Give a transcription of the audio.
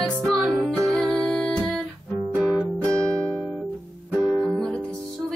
Exponer a muerte.